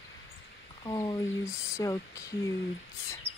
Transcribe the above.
Oh, you're so cute.